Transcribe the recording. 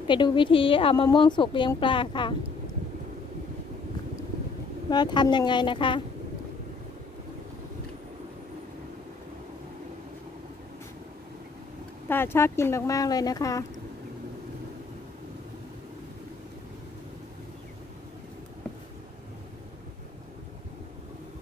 ไปดูวิธีเอามะม่วงสุกเลี้ยงปลาค่ะ ว่าทำยังไงนะคะ ปลาชอบกินมากๆเลยนะคะ